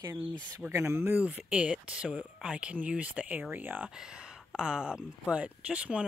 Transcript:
We're going to move it so I can use the area. But just want